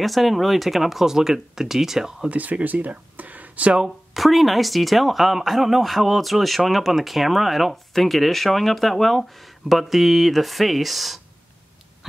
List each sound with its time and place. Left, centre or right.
0.0 s speech: centre
2.2 s speech: right
4.1 s speech: centre